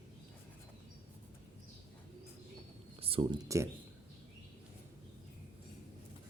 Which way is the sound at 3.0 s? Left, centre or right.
Right.